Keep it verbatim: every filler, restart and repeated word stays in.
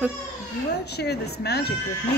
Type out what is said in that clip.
If you won't share this magic with me,